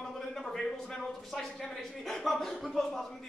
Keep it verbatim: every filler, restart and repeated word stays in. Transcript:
A limited number of variables amenable to precise examination. The problem with post-positivism.